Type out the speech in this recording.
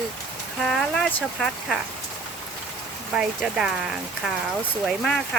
คล้าราชภัฏค่ะ ใบจะด่างขาวสวยมากค่ะ